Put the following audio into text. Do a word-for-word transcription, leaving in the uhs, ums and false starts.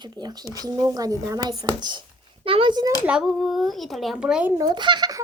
역시 빈 공간이 남아있었지. 나머지는 라부부 Italian Brainrot.